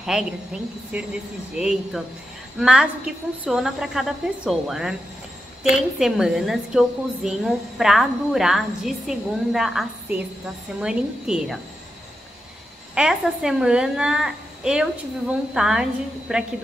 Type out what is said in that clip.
Regra, tem que ser desse jeito, mas o que funciona pra cada pessoa, né? Tem semanas que eu cozinho pra durar de segunda a sexta, a semana inteira. Essa semana eu tive vontade pra que